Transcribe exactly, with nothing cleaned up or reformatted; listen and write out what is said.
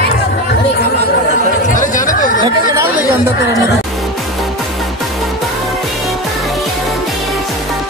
अरे जाने दो, डाल देंगे अंदर।